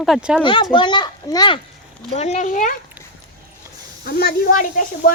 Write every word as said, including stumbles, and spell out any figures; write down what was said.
કામકાજ ચાલુ જ છે. ના બના ના બને હે. આમાં દિવાળી પછી.